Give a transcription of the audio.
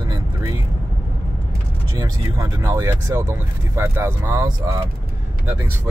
2003 GMC Yukon Denali XL with only 55,000 miles. Nothing's